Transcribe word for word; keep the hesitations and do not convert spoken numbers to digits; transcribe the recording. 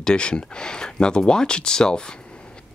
Edition. Now the watch itself